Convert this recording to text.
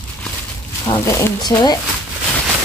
Can't get into it.